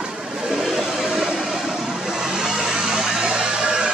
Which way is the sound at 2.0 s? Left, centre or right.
Centre.